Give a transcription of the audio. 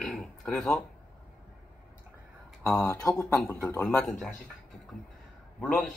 그래서 초급반 분들도 얼마든지 하실 수 있게끔, 물론.